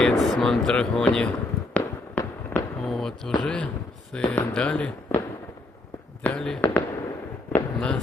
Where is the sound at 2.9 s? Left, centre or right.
Centre.